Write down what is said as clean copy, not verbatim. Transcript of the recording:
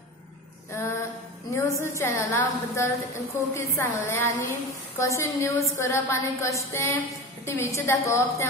News चॅनला बद्दल खूब कितें सांगलें आनी कशें न्यूज करप आनी कशें तें टिवीचेर दाखोवप तें.